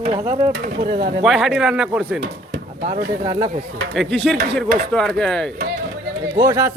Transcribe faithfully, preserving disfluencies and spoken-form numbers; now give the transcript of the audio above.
হাজারের উপরে যাবে। কয় হাঁড়ি রান্না করছেন? বারো টেক রান্না করছি। এ, কিসের কিসের গোস্ত আর এ, গোশ আছে।